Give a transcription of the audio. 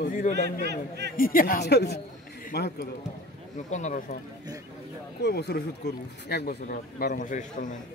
Zero down payment. মাসত কত? 1500। কয় বছর শোধ করবো? এক বছর, 12 মাসের ইনস্টলমেন্ট।